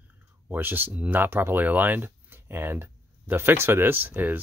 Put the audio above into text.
or it's just not properly aligned. And the fix for this is